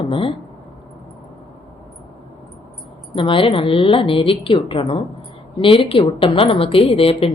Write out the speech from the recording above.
நம்ம இந்த மாதிரி நல்லா நெருக்கி விட்டுறணும். நெருக்கி விட்டோம்னா நமக்கு இதை எப்படி